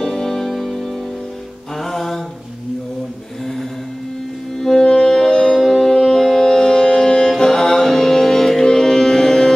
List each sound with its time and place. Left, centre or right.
0.0 s music: centre
1.8 s a sound: centre
4.6 s music: centre